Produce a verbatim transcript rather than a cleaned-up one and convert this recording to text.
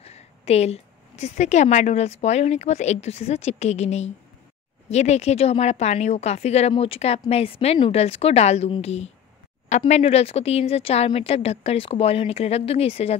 तेल, जिससे कि हमारे नूडल्स बॉईल होने के बाद एक दूसरे से चिपकेगी नहीं। ये देखिए जो हमारा पानी वो काफ़ी गर्म हो चुका है। अब मैं इसमें नूडल्स को डाल दूँगी। अब मैं नूडल्स को तीन से चार मिनट तक ढककर इसको बॉईल होने के लिए रख दूँगी। इससे ज़्यादा।